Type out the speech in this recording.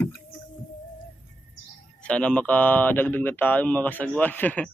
Sana makadagdag na tayo, mga kasagwan.